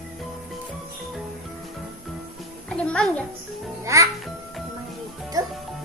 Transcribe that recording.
Ada demam ya? Enggak. Emang gitu.